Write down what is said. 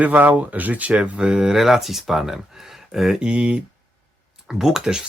Życie w relacji z Panem. I Bóg też w